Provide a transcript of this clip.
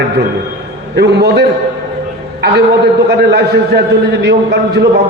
জন্য। এবং মদের আগে মদের দোকানে লাইসেন্স দেওয়ার জন্য যে নিয়ম কানুন ছিল, বাম।